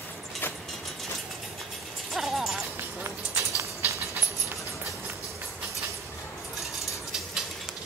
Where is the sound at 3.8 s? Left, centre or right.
Right.